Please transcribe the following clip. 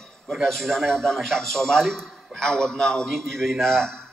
Markaasuu yidhi, annaga haddaan nahay shacbi Soomaali, waxaan wadnaa oo idiin dhiibaynaa.